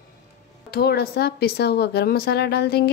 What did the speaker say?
थोड़ा सा पिसा हुआ गरम मसाला डाल देंगे।